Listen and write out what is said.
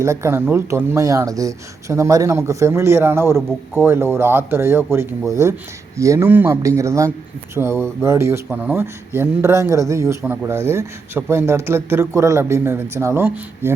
இலக்கண நூல் தொன்மையானது. ஸோ இந்த மாதிரி நமக்கு ஃபெமிலியரான ஒரு புக்கோ இல்லை ஒரு ஆத்தரையோ குறிக்கும்போது எனும் அப்படிங்கிறது தான் வேர்டு யூஸ் பண்ணணும், என்றங்கிறது யூஸ் பண்ணக்கூடாது. ஸோ இப்போ இந்த இடத்துல திருக்குறள் அப்படின்னு இருந்துச்சுனாலும்.